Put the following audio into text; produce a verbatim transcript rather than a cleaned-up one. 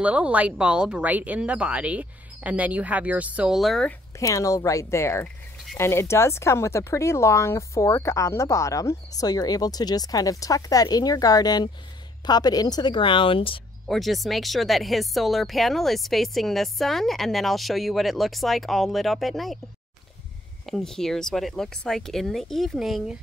Little light bulb right in the body, and then you have your solar panel right there. And it does come with a pretty long fork on the bottom, so you're able to just kind of tuck that in your garden, pop it into the ground, or just make sure that his solar panel is facing the sun, and then I'll show you what it looks like all lit up at night. And here's what it looks like in the evening.